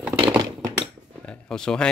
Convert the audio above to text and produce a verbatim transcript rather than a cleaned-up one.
Đấy, hộp số hai.